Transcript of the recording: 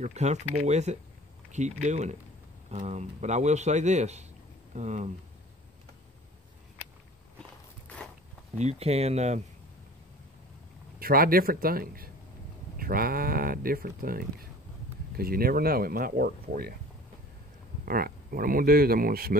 You're comfortable with it, keep doing it. But I will say this. You can try different things. Try different things, because you never know, it might work for you. All right, what I'm going to do is I'm going to smooth.